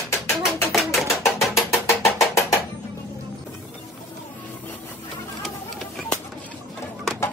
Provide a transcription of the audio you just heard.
(no speech)